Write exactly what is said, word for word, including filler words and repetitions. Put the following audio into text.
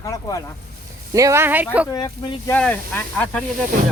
ખડકવાના. ને વા હરખો. તો એક મિનિટ જ્યારે આ- આ થળીએ દેતો જા.